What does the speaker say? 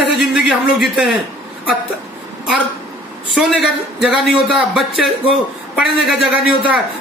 ऐसी जिंदगी हम लोग जीते हैं और सोने का जगह नहीं होता, बच्चे को पढ़ने का जगह नहीं होता।